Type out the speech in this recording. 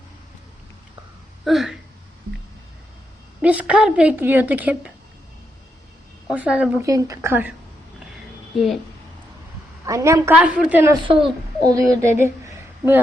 Biz kar bekliyorduk hep. O sırada bugün kar diye. Annem kar fırtınası oluyor dedi. Bu.